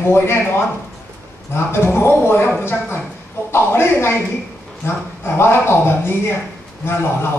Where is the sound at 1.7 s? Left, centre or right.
Left.